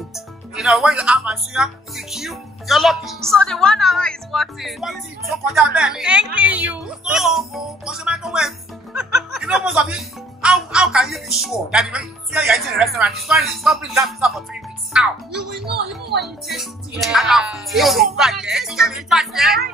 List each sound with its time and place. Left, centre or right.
0.1 s a woman's voice: centre
15.6 s speech: right
16.4 s a woman's voice: centre